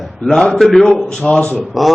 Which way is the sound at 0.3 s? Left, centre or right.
Centre.